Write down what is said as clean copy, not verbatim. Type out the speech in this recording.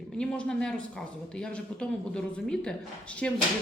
Мені можна не розказувати. Я вже потім буду розуміти, з чим.